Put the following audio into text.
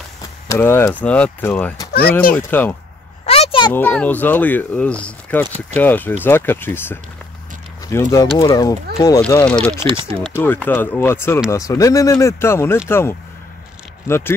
Raja, znate ovaj, ne, nemoj tamo. Ono zalije, kako se kaže, zakači se. I onda moramo pola dana da čistimo. To je ta, ova crna stvar. Ne, ne, ne, ne tamo, ne tamo. Znači,